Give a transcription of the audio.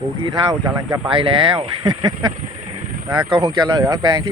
ปูขี้เถ้ากำลังจะไปแล้ว นะก็คงจะเหลือแปลงที่